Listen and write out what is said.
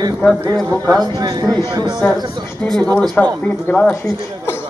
Dve Vukančič, 3 Šuser, 4 Dolšak, 5 Grašič.